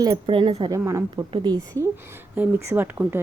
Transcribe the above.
ఎప్పుడైనా సరే మనం పొట్టు తీసి మిక్సీ పట్టుకుంటే.